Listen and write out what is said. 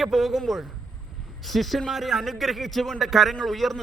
പോകുമ്പോൾ ശിഷ്യന്മാരെ അനുഗ്രഹിച്ചുകൊണ്ട് കരങ്ങൾ ഉയർന്നു.